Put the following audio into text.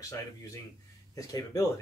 Side of using his capability.